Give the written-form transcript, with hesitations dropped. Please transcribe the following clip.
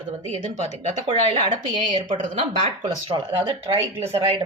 வந்து எதுன்னு பார்த்தீங்கன்னா, ரத்த குழாயில அடப்பு ஏன் ஏற்படுறதுன்னா பேட் கொலஸ்ட்ரால், அதாவது ட்ரைகிளிசரைடு.